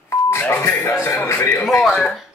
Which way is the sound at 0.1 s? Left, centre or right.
Left.